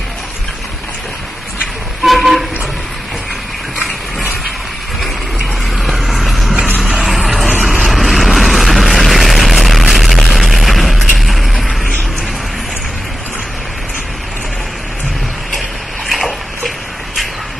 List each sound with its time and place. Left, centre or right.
2.0 s vehicle: centre
5.8 s vehicle: centre
16.1 s a sound: centre